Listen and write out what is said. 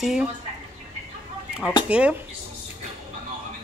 Ok.